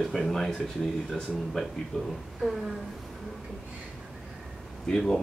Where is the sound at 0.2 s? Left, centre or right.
Centre.